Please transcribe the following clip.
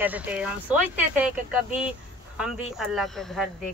कहते थे, हम सोचते थे कि कभी हम भी अल्लाह के घर देख।